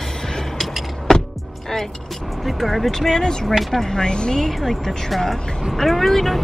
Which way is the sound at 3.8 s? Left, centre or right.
Centre.